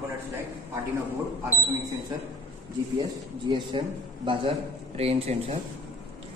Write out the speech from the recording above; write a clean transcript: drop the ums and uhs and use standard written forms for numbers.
Components like Arduino board, ultrasonic sensor, GPS, GSM, buzzer, rain sensor.